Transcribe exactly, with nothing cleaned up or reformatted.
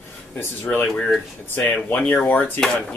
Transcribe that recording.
This is really weird. It's saying one year warranty on